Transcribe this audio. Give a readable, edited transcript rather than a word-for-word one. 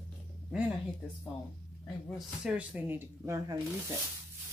Man, I hate this phone. I will seriously need to learn how to use it.